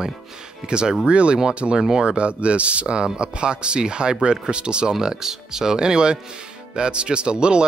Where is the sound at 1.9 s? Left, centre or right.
Centre.